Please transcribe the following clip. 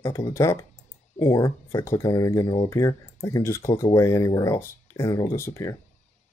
up on the top, or if I click on it again, it'll appear. I can just click away anywhere else and it'll disappear.